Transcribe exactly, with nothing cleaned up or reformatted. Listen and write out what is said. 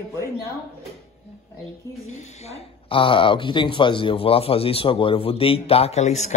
Depois não. Ele quis ir, vai. Ah, o que que tem que fazer? Eu vou lá fazer isso agora. Eu vou deitar aquela escada.